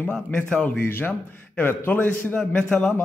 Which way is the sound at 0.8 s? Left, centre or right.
Left.